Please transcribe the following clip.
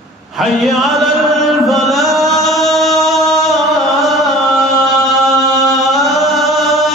حي على الفلاح.